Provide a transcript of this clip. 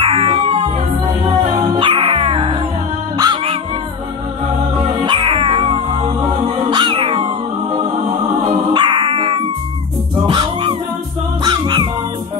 The whole town's talking about her.